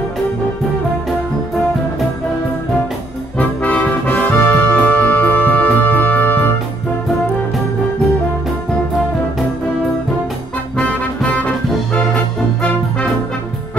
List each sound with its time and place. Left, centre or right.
3.3 s music: centre
10.9 s music: centre